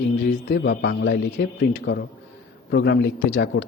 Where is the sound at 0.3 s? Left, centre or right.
Left.